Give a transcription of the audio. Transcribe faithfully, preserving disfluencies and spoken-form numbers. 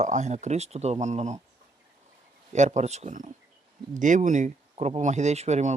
ఆయన క్రీస్తుతో మనలను ఏర్పరచుకొనెను. దేవుని కృప మహిదైశ్వర్యమును.